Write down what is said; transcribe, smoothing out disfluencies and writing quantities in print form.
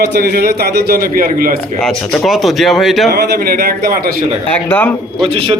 বাচ্চা নিতে চায় তাদের জন্য পেয়ারগুলো আজকে। আচ্ছা, তো কত জিয়া ভাই এটা? আমার দামি না, এটা একদম 2800 টাকা। একদম 2500।